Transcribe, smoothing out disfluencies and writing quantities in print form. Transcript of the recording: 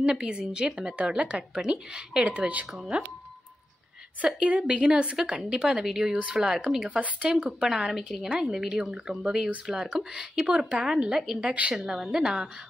சின்ன பீஸ் இஞ்சி இந்த மெத்தடில் கட் பண்ணி எடுத்து வச்சுக்கோங்க. ஸோ இது பிகினர்ஸுக்கு கண்டிப்பாக இந்த வீடியோ யூஸ்ஃபுல்லாக இருக்கும். நீங்கள் first time cook பண்ண ஆரம்பிக்கிறீங்கன்னா இந்த வீடியோ உங்களுக்கு ரொம்பவே யூஸ்ஃபுல்லாக இருக்கும். இப்போ ஒரு பேனில் இண்டக்ஷனில் வந்து நான்